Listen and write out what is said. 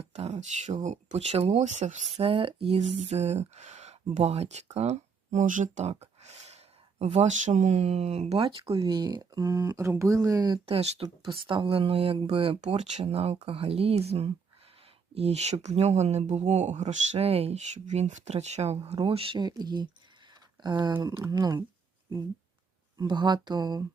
Та, що почалося все із батька, може так. Вашому батькові робили теж, тут поставлено якби порча на алкоголізм, і щоб в нього не було грошей, щоб він втрачав гроші і ну, багато.